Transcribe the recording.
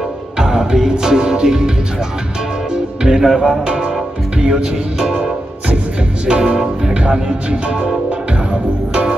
A, B, C, D, Vitamin, Mineral, Biotin, Zink, Selen, L-Carnitin, Carbo.